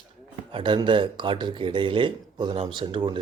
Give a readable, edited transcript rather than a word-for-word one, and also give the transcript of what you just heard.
அடர்ந்த காட்டிற்கு இடையிலே இப்போது நாம் சென்று கொண்டு.